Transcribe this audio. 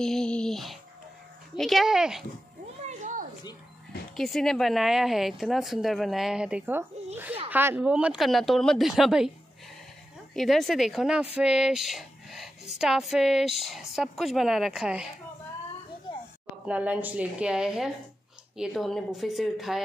ये क्या है? किसी ने बनाया है, इतना सुंदर बनाया है, देखो। हाँ वो मत करना, तोड़ मत देना भाई। इधर से देखो ना, fish, star fish, सब कुछ बना रखा है। अपना लंच लेके आए हैं, ये तो हमने बुफे से उठाया।